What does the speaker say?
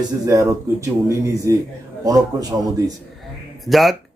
এসে জিয়ারত করছে, উনি নিজে অনেকক্ষণ সময় দিয়েছে। যাক।